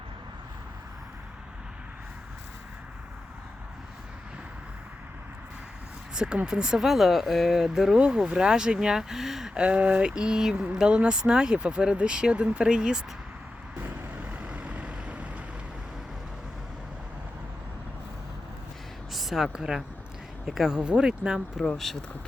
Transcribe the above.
Це компенсувало дорогу, враження і дало наснаги. Попереду ще один переїзд. Сакура, яка говорить нам про швидкоплинність.